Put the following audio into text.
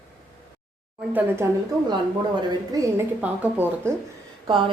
தமிழ் சேனலுக்கு உங்களை அன்போடு வரவேற்கிறேன். இன்றைக்கி பார்க்க போகிறது காலை.